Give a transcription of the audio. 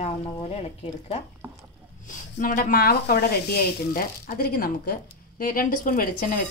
ആവുന്ന പോലെ ഇളക്കിയെടുക്കുക. നമ്മുടെ മാവൊക്കെ അവിടെ റെഡി ആയിട്ടുണ്ട്. അതിലേക്ക് നമുക്ക് 2 സ്പൂൺ വെളിച്ചെണ്ണ വെച്ച്.